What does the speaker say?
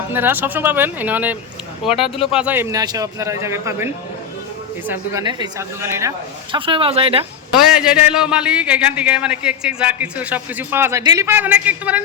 আপনারা সবসময় পাবেন, এখানে মানে অর্ডার দিলেও পাওয়া যায়, এমনি এসে আপনারা এই জায়গায় পাবেন। এই চার দোকানে, এই চার দোকানে এটা সবসময় পাওয়া যায়। এটা তো এই যেটা হলো মালিক, এখান থেকে মানে কেক চেক যা কিছু সব কিছু পাওয়া যায়, ডেলি পাওয়া যায় না কেক তোমার।